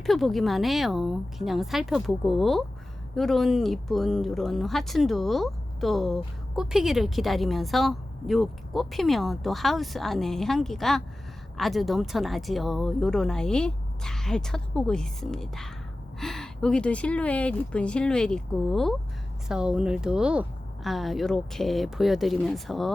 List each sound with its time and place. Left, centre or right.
0.0 s a woman's voice: centre